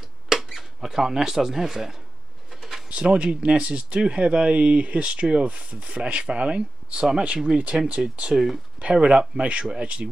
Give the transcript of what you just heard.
My current NAS doesn't have that. Synology NASs do have a history of flash failing, so I'm actually really tempted to pair it up, make sure it actually